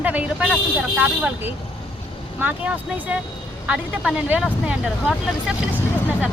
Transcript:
1000 రూపాయలు వస్తుంది సార్ ఒక టాపిక్ వాళ్ళకి. మాకేం వస్తున్నాయి సార్? అడిగితే 12,000 వస్తున్నాయి అంటారు. హోటల్లో రిసెప్షనిస్టులు ఇస్తున్నారు సార్.